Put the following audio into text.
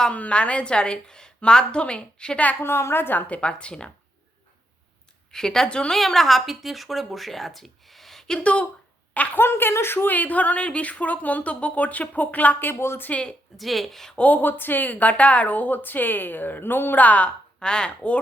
ম্যানেজারের মাধ্যমে, সেটা এখনও আমরা জানতে পারছি না। সেটার জন্যই আমরা হাপিত্যেশ করে বসে আছি। কিন্তু এখন কেন সু এই ধরনের বিস্ফোরক মন্তব্য করছে, ফোকলাকে বলছে যে ও হচ্ছে গাটার, ও হচ্ছে নোংরা, হ্যাঁ, ওর